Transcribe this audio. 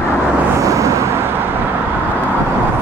(no speech)